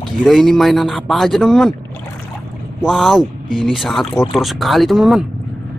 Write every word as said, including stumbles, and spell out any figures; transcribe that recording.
Kira ini mainan apa aja teman-teman. Wow, ini sangat kotor sekali teman-teman.